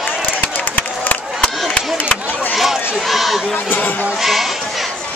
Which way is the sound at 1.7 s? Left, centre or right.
Left.